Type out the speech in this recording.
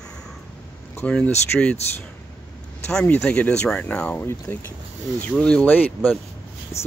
Clearing the streets. What time do you think it is right now? You'd think it was really late, but it's